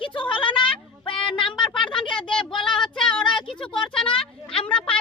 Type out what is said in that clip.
কিছু হলো না। নাম্বার প্রধানকে বলা হচ্ছে, ওরা কিছু করছে না। আমরা।